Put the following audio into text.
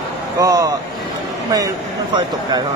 ก็ ไม่ค่อยตกใจเท่าไหร่